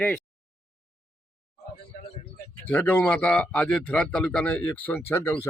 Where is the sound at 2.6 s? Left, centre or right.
Left.